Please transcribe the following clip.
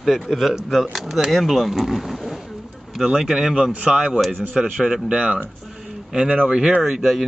The emblem, the Lincoln emblem sideways instead of straight up and down. And then over here, that you